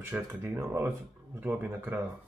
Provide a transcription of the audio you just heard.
Početku dignemo malo zglob i na kraju.